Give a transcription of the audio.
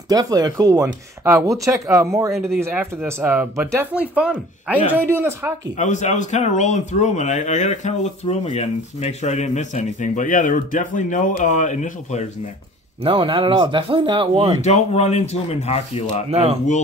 Definitely a cool one. We'll check more into these after this, but definitely fun. I enjoy doing this hockey. I was kind of rolling through them, and I got to kind of look through them again to make sure I didn't miss anything. But yeah, there were definitely no initial players in there. No, not at all. Definitely not one. You don't run into them in hockey a lot. No. I will